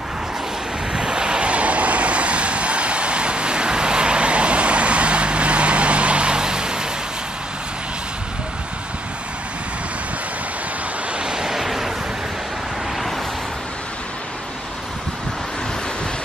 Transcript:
(no speech)